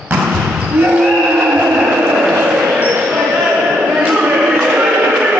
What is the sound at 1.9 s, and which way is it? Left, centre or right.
Vehicle, centre.